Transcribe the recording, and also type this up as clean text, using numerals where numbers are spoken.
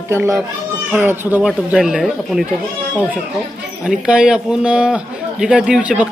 त्यांना फराळात सुद्धा वाटप झालेलं आहे, आपण इथं पाहू शकतो. आणि काही आपण जे काय देवीचे भक्त.